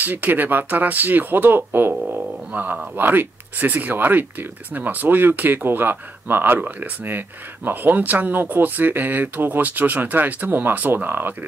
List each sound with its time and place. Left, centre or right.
0.0 s speech: right